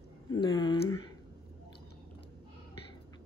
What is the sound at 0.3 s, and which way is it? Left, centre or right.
Speech, centre.